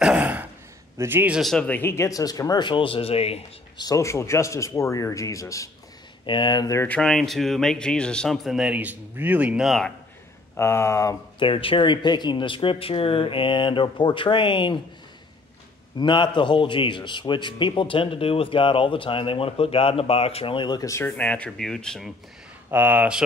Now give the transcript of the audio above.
The Jesus of the He Gets Us commercials is a social justice warrior Jesus. And they're trying to make Jesus something that he's really not. They're cherry-picking the scripture and are portraying not the whole Jesus, which people tend to do with God all the time. They want to put God in a box or only look at certain attributes. And so